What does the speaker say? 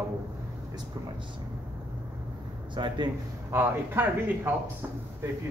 Is pretty much the same. So I think it kind of really helps if you